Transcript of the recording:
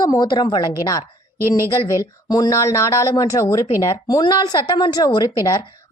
மோதிரம் வழங்கினார். இந்நிகழ்வில் முன்னாள் நாடாளுமன்ற உறுப்பினர், முன்னாள் சட்டமன்ற உறுப்பினர்,